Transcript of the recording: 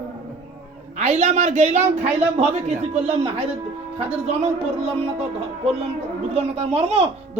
আইলাম আর গেলাম, খাইলাম ভবে, কিছু করলাম না। হাইরে সাদের জনম করলাম না তো করলাম তো বুঝলাম না তার মর্ম।